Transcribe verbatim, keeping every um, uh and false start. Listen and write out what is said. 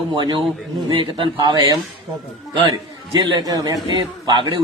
મોન્યું નહીં કે તને ફાવે એમ કર. જે લે- વ્યક્તિ પાઘડી.